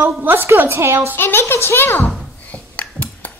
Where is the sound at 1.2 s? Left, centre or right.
Left.